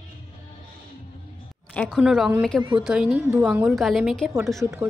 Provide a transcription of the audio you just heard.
এখনও রং মেখে ভূত হয়নি, দু আঙুল গালে মেখে ফটোশ্যুট করছে।